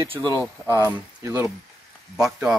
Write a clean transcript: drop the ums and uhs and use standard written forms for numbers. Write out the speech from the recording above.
Get your little bucked off.